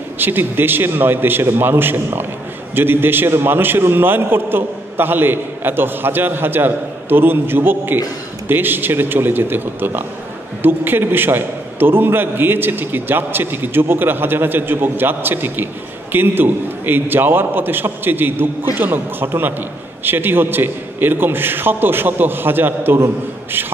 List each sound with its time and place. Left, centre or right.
0.2 s a man's voice: right